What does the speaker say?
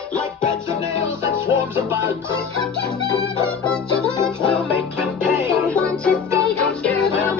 Like beds of nails and swarms of bugs. Cupcakes and a bunch of hugs. We'll make them pay. For one to stay. Don't scare them.